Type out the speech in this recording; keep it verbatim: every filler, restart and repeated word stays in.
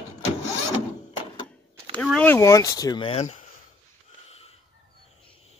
It really wants to, man.